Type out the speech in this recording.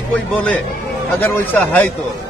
कोई बोले अगर वैसा है तो।